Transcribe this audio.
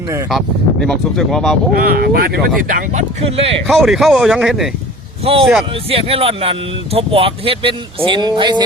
ครับ นี่หม่องสุมใส่หัวว่าว โอ้ บาดนี้มันสิดังบัดขึ้นเลย เข้าดิ เข้าเอาหยังเฮ็ดนี่ เขาเสียกไนลอนนั่นทบออกเฮ็ดเป็นเส้นไผเส้